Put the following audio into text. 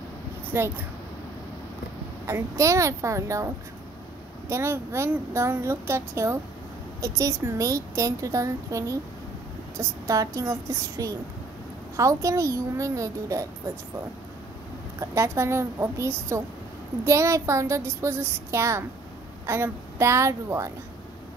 It's like, and then I found out. Then I went down, look at here. It says May 10, 2020, the starting of the stream. How can a human do that, first of all? That's kind of obvious. So then I found out this was a scam and a bad one.